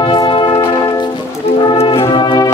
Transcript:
(no speech)